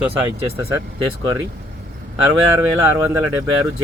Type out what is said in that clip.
సహా ఇచ్చేస్తా సార్, చేసుకోర్రి. 66,676.